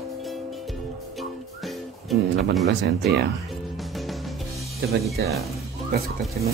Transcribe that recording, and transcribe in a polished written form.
18 cm ya. Coba kita tes ketajaman.